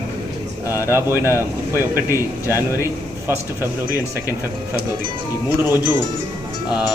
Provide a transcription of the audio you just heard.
రాబోయిన 31 January, 1 February and 2 February ఈ 3 రోజు.